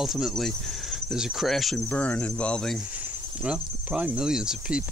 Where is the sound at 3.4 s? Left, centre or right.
Centre.